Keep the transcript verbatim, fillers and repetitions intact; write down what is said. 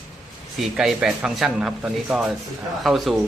สี่ไกลแปดฟังก์ชันครับ ตอนนี้ก็เข้าสู่